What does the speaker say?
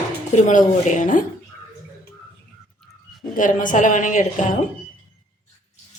കുരുമുളക് പൊടിയാണ്. ഗരം മസാല വേണമെങ്കിൽ എടുക്കാം.